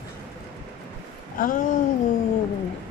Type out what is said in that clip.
Oh.